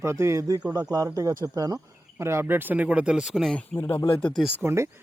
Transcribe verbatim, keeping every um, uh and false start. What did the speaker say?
ప్రతి ఇది కూడా క్లారిటీగా చెప్పాను. మరి అప్డేట్స్ అన్ని కూడా తెలుసుకుని మీరు డబ్బులు అయితే తీసుకోండి.